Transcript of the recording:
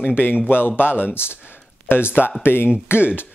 Being well balanced as that being good.